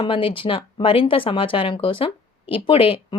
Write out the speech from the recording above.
సంబంధించిన మరింత సమాచారం కోసం ఇప్పుడే.